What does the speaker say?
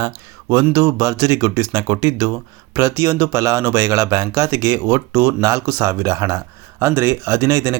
ಒಂದು ಭರ್ಜರಿ ಗುಡ್ ನ್ಯೂಸ್ನ ಕೊಟ್ಟಿದ್ದು, ಪ್ರತಿಯೊಂದು ಫಲಾನುಭವಿಗಳ ಬ್ಯಾಂಕ್ ಖಾತೆಗೆ ಒಟ್ಟು 4,000 ಹಣ, ಅಂದರೆ 15ನೇ.